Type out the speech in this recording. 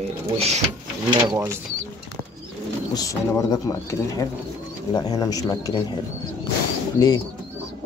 وشه، دماغه قصدي. بصوا هنا برضك مأكلين حلو، لا هنا مش مأكلين حلو. ليه؟